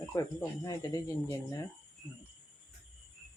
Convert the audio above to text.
เปิดพัดลมให้จะได้เย็นๆนะ